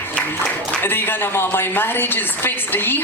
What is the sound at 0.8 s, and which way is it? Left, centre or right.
A woman's voice, left.